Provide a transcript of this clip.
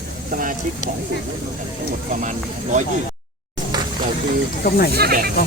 สมาชิกของศูนย์ทั้งหมดประมาณ 120เราคือ ตรงไหน แบ่ง